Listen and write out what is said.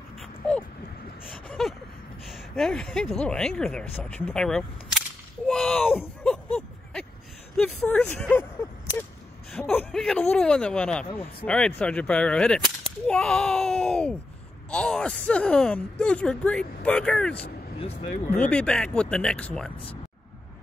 Cool. Yeah, a little anger there, Sergeant Pyro. Whoa! The first. Oh, we got a little one that went off. All right, Sergeant Pyro, hit it. Whoa! Awesome! Those were great boogers! Yes, they were. We'll be back with the next ones.